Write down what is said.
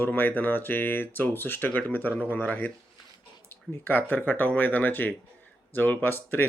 मैदानाचे 64 गट मित्रांनो होणार आहेत आणि कातर खटाव मैदानाचे जवळपास.